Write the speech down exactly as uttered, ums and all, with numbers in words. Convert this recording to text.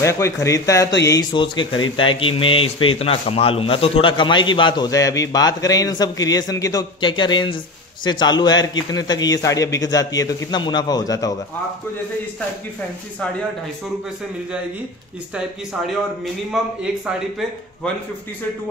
भैया कोई खरीदता है तो यही सोच के खरीदता है कि मैं इस पे इतना कमा लूंगा, तो थोड़ा कमाई की बात हो जाए। अभी बात करें इन सब क्रिएशन की तो क्या क्या रेंज से चालू है और कितने तक ये साड़ियाँ बिक जाती है, तो कितना मुनाफा हो जाता होगा? आपको जैसे इस टाइप की फैंसी साड़ियाँ ढाई सौ रुपए से मिल जाएगी इस टाइप की साड़ियाँ, और मिनिमम एक साड़ी पे एक सौ पचास से दो।